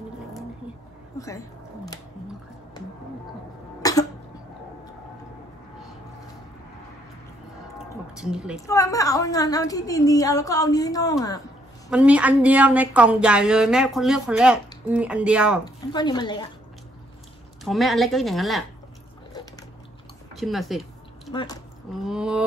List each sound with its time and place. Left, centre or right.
1.1 s a sound: centre
3.8 s cough: centre
8.2 s speech: centre
8.5 s a woman's voice: centre
11.9 s speech: centre
15.6 s a woman's voice: centre
17.6 s speech: centre
20.3 s speech: centre
21.3 s speech: centre
22.0 s speech: centre